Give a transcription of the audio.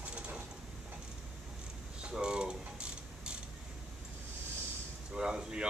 So what happens when you